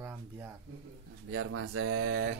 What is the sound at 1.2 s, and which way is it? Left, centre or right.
Speech, right.